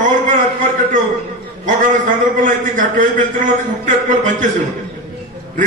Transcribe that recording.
రావులపాలెం అరటి మార్కెట్ ఒక సందర్భంలో అయితే ఇంకా అటువైపు వెళ్తున్న ఉట్టి అట్టుకొని పనిచేసేవాడు.